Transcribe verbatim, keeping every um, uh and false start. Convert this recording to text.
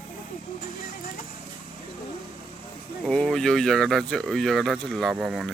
ওই যে ওই জায়গাটা হচ্ছে, ওই জায়গাটা হচ্ছে লাভা মনে।